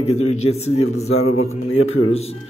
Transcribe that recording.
Herkese ücretsiz yıldızname bakımını yapıyoruz.